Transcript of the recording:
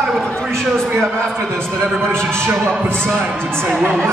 With the three shows we have after this, that everybody should show up with signs and say, we'll work.